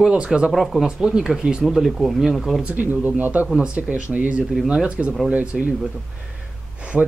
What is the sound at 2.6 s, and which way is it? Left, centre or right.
Speech, right.